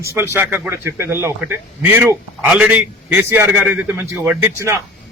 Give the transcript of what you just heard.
municipal శాఖ కూడా చెప్పేదల్లా ఒకటే, మీరు ఆల్రెడీ కేసీఆర్ గారు ఏదైతే మంచిగా వడ్డిచ్చినా